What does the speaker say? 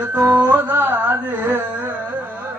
તો દાદે.